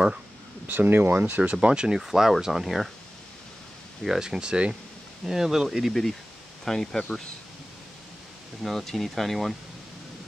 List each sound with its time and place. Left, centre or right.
0.7 s speech: right; by 2.0 s centre
2.0 s speech: centre
4.0 s speech: centre
8.6 s speech: centre